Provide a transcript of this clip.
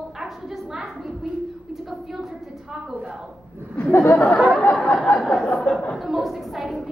Actually, just last week, we took a field trip to Taco Bell. The most exciting thing.